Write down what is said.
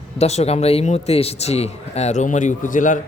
দর্শক, আমরা এই মুহূর্তে এসেছি রৌমারী উপজেলার।